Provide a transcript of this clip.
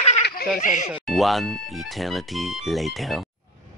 Sorry, sorry, sorry. One eternity later.